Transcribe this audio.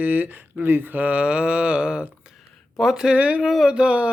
লিখা। পথের।